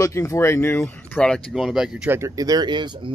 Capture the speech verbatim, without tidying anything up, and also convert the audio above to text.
Looking for a new product to go on the back of your tractor. There is